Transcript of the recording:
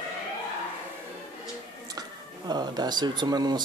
Det här ser ut som en av de